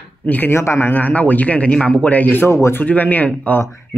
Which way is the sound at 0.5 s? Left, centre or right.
Left.